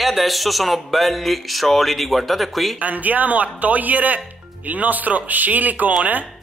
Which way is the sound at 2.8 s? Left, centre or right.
Right.